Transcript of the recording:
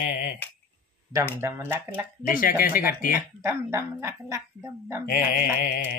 डम डम luck luck. दिशा कैसे करती है? डम डम लक लक डम डम।